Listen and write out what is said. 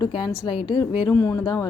Cancel ஆகிட்டு வெறும் 3 தான் வரும்.